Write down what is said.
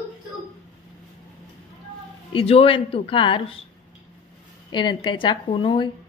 એ જોવે ને તું ખા આરુષ, એને કઈ ચાખવું ન હોય.